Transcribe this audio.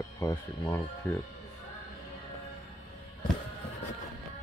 Plastic model kit.